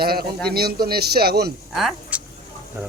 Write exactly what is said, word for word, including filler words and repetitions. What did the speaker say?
এখন কি নিয়ন্ত্রণে এসছে আগুন? হ্যাঁ।